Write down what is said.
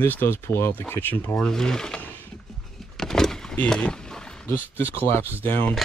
This does pull out the kitchen part of it. This collapses down.